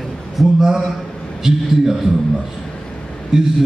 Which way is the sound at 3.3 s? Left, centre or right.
Centre.